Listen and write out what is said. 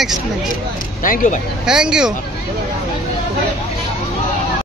Next, next. Thank you, bye. Thank you.